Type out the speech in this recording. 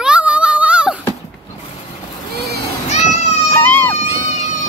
Whoa, whoa, whoa, whoa!